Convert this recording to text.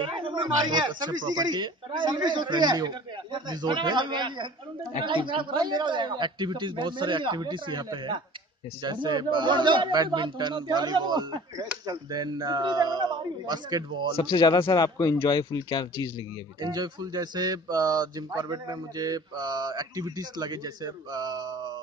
बहुत अच्छा प्रॉपर्टी है, फ्रेंडली रिजॉर्ट है। एक्टिविटीज, बहुत सारे एक्टिविटीज यहाँ पे है, जैसे badminton, volleyball, then basketball. सबसे ज़्यादा सर आपको एंजॉयफुल क्या चीज़ लगी अभी तक? एंजॉयफुल जैसे जिम कॉर्बेट में मुझे एक्टिविटीज लगे, जैसे।